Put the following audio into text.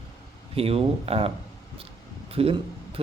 ผิว พื้น